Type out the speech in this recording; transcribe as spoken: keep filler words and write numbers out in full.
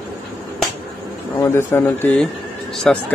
আমাদের চ্যানেলটি সাবস্ক্রাইব।